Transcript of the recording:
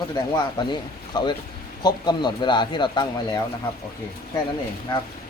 ก็แสดงว่าตอนนี้เขาครบกำหนดเวลาที่เราตั้งไว้แล้วนะครับ โอเค แค่นั้นเองนะครับ